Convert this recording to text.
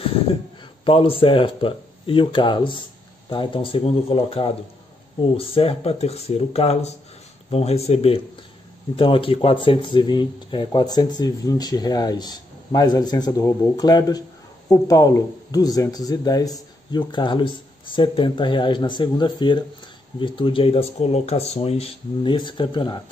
Paulo Serpa e o Carlos, tá? Então, segundo colocado, o Serpa, terceiro o Carlos, vão receber então aqui R$ 420 mais a licença do robô o Kleber, o Paulo 210 e o Carlos R$ 70 na segunda-feira, em virtude aí das colocações nesse campeonato.